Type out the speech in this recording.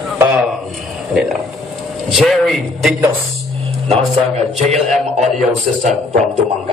Hindi lang. Jerry Dignos, no, sa JLM Audio System from Dumangas.